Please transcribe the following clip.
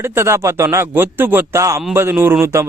அடுத்ததா பார்த்தோம்னா கொத்து கொத்தா 50, 100, 150.